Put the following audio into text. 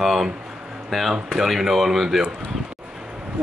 Now, don't even know what I'm gonna do.